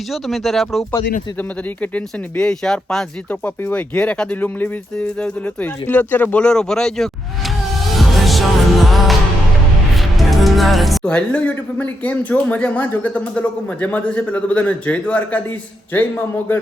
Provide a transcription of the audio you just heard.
જો તમે તારે આપણે ઉપાધિ નથી, તમે તારે કઈ ટેન્શન નહીં. 2, 4, 5 જી તોપા પીવાય ઘેરે ખાધી લૂમ લેવી તો લેતો જાય. એટલે અત્યારે બોલેરો ભરાઈ ગયો. તો hello YouTube family, કેમ છો? મજામાં? જો કે તમે તો લોકો મજામાં જ હશે. પહેલા તો બધાને જય દ્વારકાધીશ, જય માં મોગલ.